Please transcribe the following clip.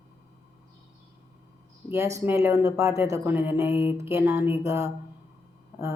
Gas ಮೇಲೆ ಒಂದು ಪಾತ್ರೆ ತಗೊಂಡಿದ್ದೇನೆ. ಇದಕ್ಕೆ ನಾನೀಗ.